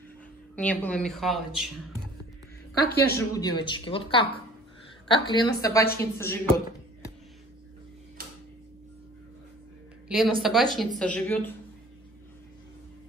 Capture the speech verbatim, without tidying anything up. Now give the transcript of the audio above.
Не было Михалыча. Как я живу, девочки? Вот как? Как Лена Собачница живет? Лена Собачница живет.